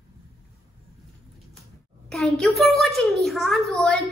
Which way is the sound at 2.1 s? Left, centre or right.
Centre.